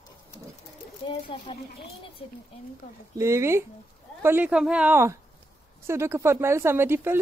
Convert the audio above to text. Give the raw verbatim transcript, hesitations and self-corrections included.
Det er altså fra den ene til den anden går. Levi, prøv lige at komme herover, så du kan få dem alle sammen med. De.